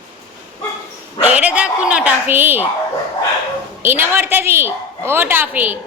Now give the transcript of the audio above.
ఏడ దాక్కున్నావు టాఫీ? ఇనబడుతుంది ఓ టాఫీ.